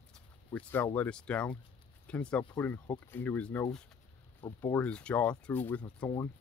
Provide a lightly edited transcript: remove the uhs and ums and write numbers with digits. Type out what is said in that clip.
which thou lettest down? Canst thou put an hook into his nose, or bore his jaw through with a thorn?